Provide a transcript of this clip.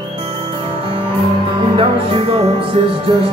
And all she wants is just.